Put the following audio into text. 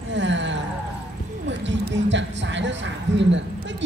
มันยิงดีจัดสายทั้งสามทีมเนี่ย